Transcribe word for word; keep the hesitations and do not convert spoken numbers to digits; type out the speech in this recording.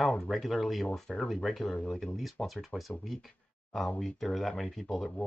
Regularly or fairly regularly, like at least once or twice a week. Uh, we there are that many people that roam.